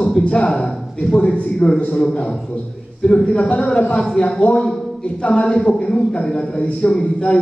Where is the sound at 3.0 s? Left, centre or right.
Left.